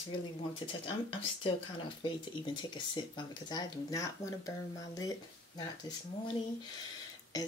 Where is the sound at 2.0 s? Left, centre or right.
Centre.